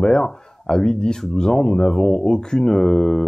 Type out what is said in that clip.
À 8, 10 ou 12 ans, nous n'avons aucune